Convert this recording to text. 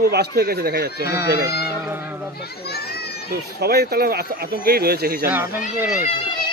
Bast হয়ে গেছে দেখা যাচ্ছে অনেক জায়গায়। তো সবাই তাহলে আতঙ্কেই রয়েছে হিসাব। আতঙ্ক রয়েছে।